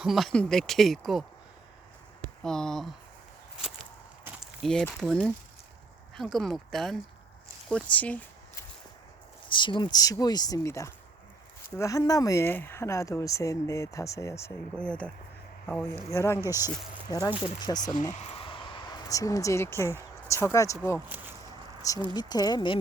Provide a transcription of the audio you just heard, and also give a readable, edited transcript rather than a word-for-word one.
몇 개 있고 예쁜 황금목단 꽃이 지금 지고 있습니다. 이거 한 나무에 하나, 둘, 셋, 넷, 다섯, 여섯, 일곱, 여덟, 아홉, 11개씩, 11개를 피웠었네. 지금 이제 이렇게 져가지고 지금 밑에 맨